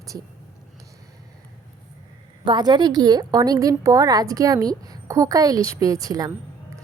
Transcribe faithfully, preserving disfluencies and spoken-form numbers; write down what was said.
বাজারে গিয়ে অনেক দিন পর আজকে আমি খোকা ইলিশ পেয়েছিলাম।